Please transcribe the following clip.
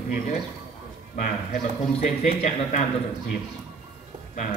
ភាពអញ្ចឹងបាទហើយបើឃុំផ្សេងផ្សេងចាក់នៅតាមមណ្ឌលសុខភាពបាទ។